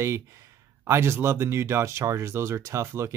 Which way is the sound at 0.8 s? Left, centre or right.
Right.